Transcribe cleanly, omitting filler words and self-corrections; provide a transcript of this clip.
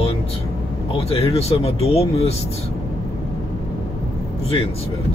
Und auch der Hildesheimer Dom ist sehenswert.